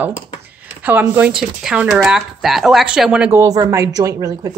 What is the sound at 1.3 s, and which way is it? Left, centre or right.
Speech, centre.